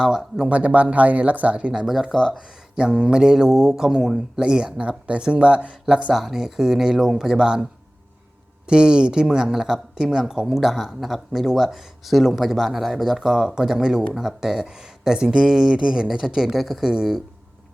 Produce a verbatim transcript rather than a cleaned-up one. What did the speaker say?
อะโรงพยาบาลไทยเนี่ยรักษาที่ไหนบยอดก็ยังไม่ได้รู้ข้อมูลละเอียดนะครับ แต่ซึ่งว่ารักษาเนี่ยคือในโรงพยาบาล ที่ที่เมืองนั่นแหละครับที่เมืองของมุกดาหารนะครับ ไม่รู้ว่าซื้อโรงพยาบาลอะไรบยอดก็ก็ยังไม่รู้นะครับ แต่แต่สิ่งที่ที่เห็นได้ชัดเจนก็ก็คือ